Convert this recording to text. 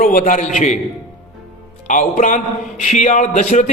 વધારેલ છે. આ ઉપરાંત શિયાળ દશરથી.